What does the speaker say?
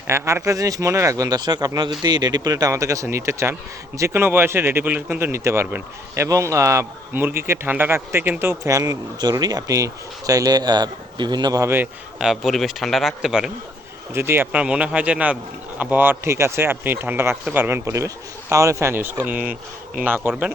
আরেকটা জিনিস মনে রাখবেন দর্শক, আপনারা যদি রেডি প্লেট আমাদের কাছে নিতে চান, যে কোনো বয়সে রেডি প্লেট কিন্তু নিতে পারবেন। এবং মুরগিকে ঠান্ডা রাখতে কিন্তু ফ্যান জরুরি। আপনি চাইলে বিভিন্নভাবে পরিবেশ ঠান্ডা রাখতে পারেন। যদি আপনার মনে হয় যে না, আবহাওয়া ঠিক আছে, আপনি ঠান্ডা রাখতে পারবেন পরিবেশ, তাহলে ফ্যান ইউজ না করবেন।